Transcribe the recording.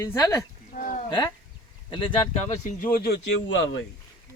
છે ને? હે, એટલે ઝાટકા મશીન જોજો ચેવું આવે.